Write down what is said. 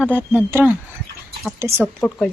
ಅದಾದ ನಂತರ ಅತ್ತೆ ಸೊಪ್ಪು ಕೊಟ್ಟು.